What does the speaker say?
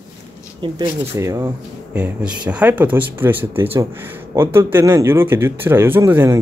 힘 빼보세요. 예, 보십시오. Hyper dorsiflexion 되죠. 어떨 때는 이렇게 neutral 요 정도 되는.